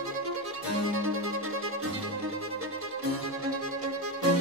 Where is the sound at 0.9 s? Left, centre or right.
Right.